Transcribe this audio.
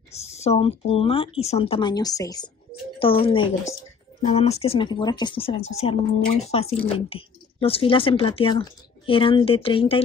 Son Puma y son tamaño 6. Todos negros. Nada más que se me figura que esto se va a ensuciar muy fácilmente. Los filas en plateado eran de 30 y